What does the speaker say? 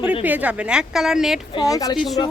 পেয়ে যাবেন। এক colour net, false tissue.